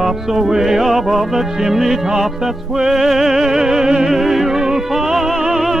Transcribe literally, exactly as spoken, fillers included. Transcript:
Away above the chimney tops, that's where you'll find.